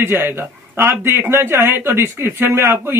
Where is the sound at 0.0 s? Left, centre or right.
Right.